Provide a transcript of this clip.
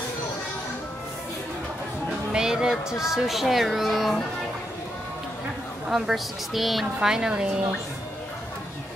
We made it to Sushiru. Number 16, finally.